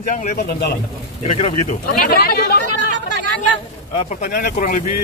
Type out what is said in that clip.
Panjang, lebar, dan dalam. Kira-kira begitu. Oke, berapa jumlahnya, Pak? Pertanyaannya? Pertanyaannya kurang lebih.